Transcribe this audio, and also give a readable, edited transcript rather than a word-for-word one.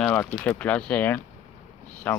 Jeg har vært i Kjøpla serien.